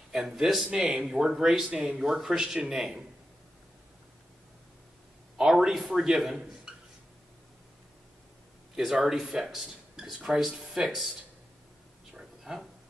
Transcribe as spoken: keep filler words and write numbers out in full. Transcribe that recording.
And this name, your grace name, your Christian name, already forgiven, is already fixed. Because Christ fixed. Sorry about that.